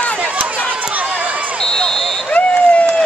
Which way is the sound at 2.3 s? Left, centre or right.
Left.